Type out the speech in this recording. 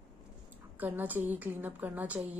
करना चाहिए, clean up करना चाहिए।